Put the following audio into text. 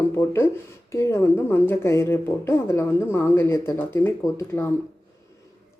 போட்டு கீழே வந்து மஞ்சள் கயிறு போட்டு அதில் வந்து மாங்கல்யத்தை எல்லாத்தையுமே கோத்துக்கலாம்.